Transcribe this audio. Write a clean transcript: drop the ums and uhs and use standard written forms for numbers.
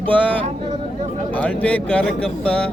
ಒಬ್ಬ RTI ಕಾರ್ಯಕರ್ತ.